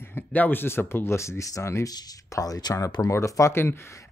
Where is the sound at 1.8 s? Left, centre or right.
Left.